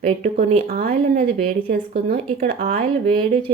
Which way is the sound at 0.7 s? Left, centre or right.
Right.